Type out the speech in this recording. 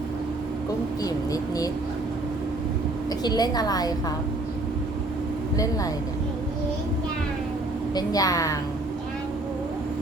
กุ้มกิ่มนิดนิดๆคิดเล่นอะไรครับ เล่นอะไรเนี่ย เล่นยาง เล่นยาง ยาง